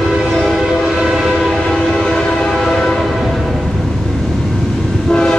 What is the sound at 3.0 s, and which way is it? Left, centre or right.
Train, centre.